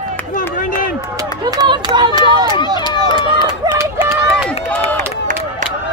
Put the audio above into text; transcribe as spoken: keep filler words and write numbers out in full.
Come on, Brendan! Come on, Brendan! Come on, Brendan!